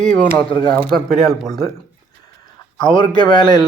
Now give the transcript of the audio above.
சிஇஓன்னு ஒருத்தர் இருக்கார், அவர் தான் பெரிய ஆள் போலுது. அவருக்கே வேலை இல்லை.